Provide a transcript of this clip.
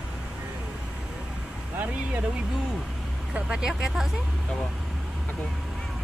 Lari ada wibu. Gak pati ketok sih. Coba. Aku.